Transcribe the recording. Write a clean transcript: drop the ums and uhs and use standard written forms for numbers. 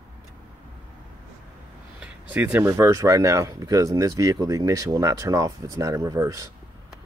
See, it's in reverse right now because in this vehicle the ignition will not turn off if it's not in reverse.